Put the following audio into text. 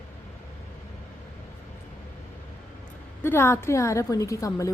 ഇത് രാത്രി ആരാ പൊന്നിക്ക് കമ്മൽ?